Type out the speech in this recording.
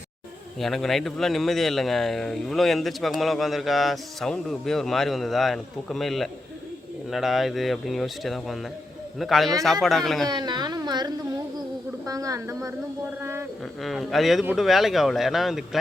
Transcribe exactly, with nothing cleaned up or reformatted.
எனக்கு நைட்டு ஃபுல்லாக நிம்மதியே இல்லைங்க. இவ்வளோ எந்திரிச்சு பார்க்கும்போது உட்காந்துருக்கா, சவுண்டு அப்படியே ஒரு மாதிரி வந்ததா, எனக்கு தூக்கமே இல்லை. என்னடா இது அப்படின்னு யோசிச்சுட்டே தான் உட்காந்தேன். இன்னும் காலையில் சாப்பாடு ஆக்கலைங்க. நானும் மருந்து மூக்கு கொடுப்பாங்க, அந்த மருந்தும் போடுறேன். ம், ம். அது எது போட்டு வேலைக்கு ஆகலை. ஏன்னா இந்த.